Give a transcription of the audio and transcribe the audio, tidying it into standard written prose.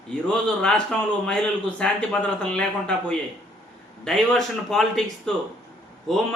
ఈరోజు రాష్ట్రంలో మహిళలకు శాంతి భద్రతలు లేకుండా పోయాయి. Diversion పాలిటిక్స్తో home.